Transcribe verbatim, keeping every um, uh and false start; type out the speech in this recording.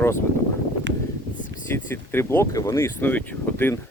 Розвиток. Всі ці три блоки, вони існують один.